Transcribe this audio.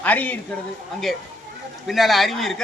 அருவி இருக்கிறது, அங்கே பின்னால் அருவி இருக்கு.